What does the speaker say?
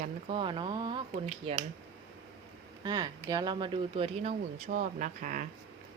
ยนก็เนาะคนเขียน เดี๋ยวเรามาดูตัวที่น้องหวึงชอบนะคะ